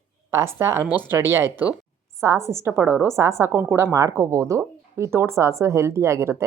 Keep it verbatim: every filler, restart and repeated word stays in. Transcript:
Pasta almost ready ಆಯಿತು. Sauce ಇಷ್ಟಪಡೋರು sauce ಹಾಕೊಂಡು ಕೂಡ ಮಾಡ್ಕೋಬೋದು. Without sauce ಹೆಲ್ದಿಯಾಗಿರುತ್ತೆ.